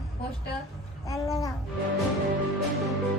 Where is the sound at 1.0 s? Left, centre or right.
Centre.